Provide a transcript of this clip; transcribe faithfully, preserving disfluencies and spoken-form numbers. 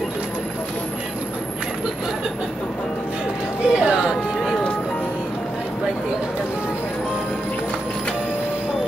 ほら、いるよ、そこに。いっぱい手振ってあげないと。